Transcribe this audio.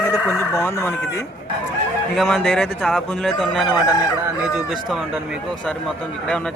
అయితే కొంచెం బాగుంది మనకి ఇది. ఇంకా మన దగ్గర అయితే చాలా పుంజులు అయితే ఉన్నాయన్నమాట. ఇక్కడ అన్నీ చూపిస్తూ ఉంటాను మీకు ఒకసారి మొత్తం. ఇక్కడే ఉన్న.